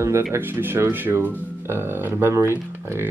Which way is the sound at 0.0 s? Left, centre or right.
Right.